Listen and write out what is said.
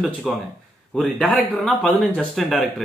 வச்சுக்கோங்க. ஒரு டைரக்டர்னா 15 assistant director.